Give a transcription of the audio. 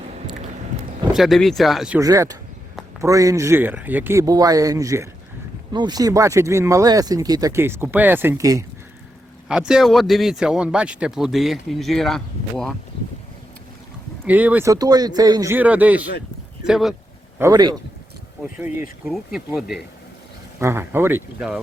Це дивіться сюжет про інжир. Який буває інжир. Ну, всі бачать, він малесенький, такий, скупесенький. А це от дивіться, вон, бачите, плоди інжира. О. І висотою це інжира десь. Це ви. Говоріть. Ось є крупні плоди. Ага, говоріть. Да.